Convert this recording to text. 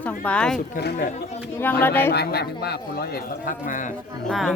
ส่งไป ก็สุดแค่นั้นแหละ ยังเราได้ หมายถึงว่าคนร้อยเอ็ดเขาทักมา อ่า